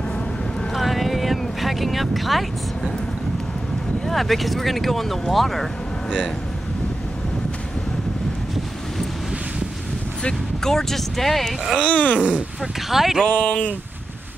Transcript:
I am packing up kites. Yeah, because we're going to go on the water. Yeah. It's a gorgeous day for kiting. Wrong.